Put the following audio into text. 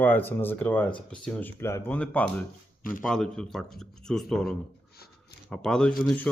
Закриваються, не закриваються, постійно чіпляють, бо вони падають. Вони падають отак в цю сторону. А падають вони чого?